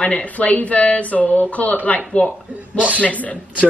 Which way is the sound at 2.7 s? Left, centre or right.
Right.